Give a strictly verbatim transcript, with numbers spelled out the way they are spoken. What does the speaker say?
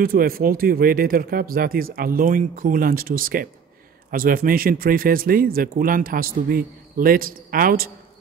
To a faulty radiator cap that is allowing coolant to escape. As we have mentioned previously, the coolant has to be let out.